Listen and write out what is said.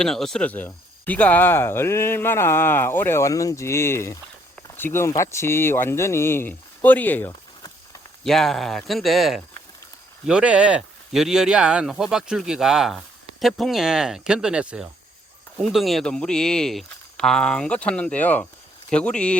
그냥 어스러져요. 비가 얼마나 오래 왔는지 지금 밭이 완전히 뻘이에요. 야, 근데 요래 여리여리한 호박줄기가 태풍에 견뎌냈어요. 웅덩이에도 물이 한것 찼는데요. 개구리.